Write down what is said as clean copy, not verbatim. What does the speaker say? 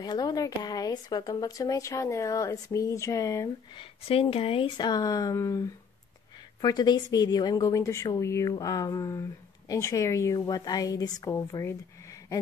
Hello there guys, welcome back to my channel. It's me, Gem. So yun guys, for today's video, I'm going to show you and share you what I discovered and